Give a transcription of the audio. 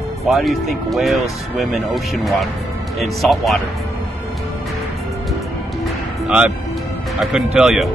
Why do you think whales swim in ocean water, in salt water? I couldn't tell you.